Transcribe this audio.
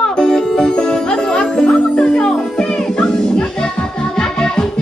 まずは熊本城、せーの。